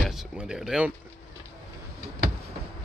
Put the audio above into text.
Yes, when they're down.